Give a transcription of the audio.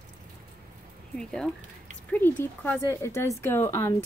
Here we go. It's a pretty deep closet. It does go